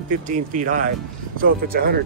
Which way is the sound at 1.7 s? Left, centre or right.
Right.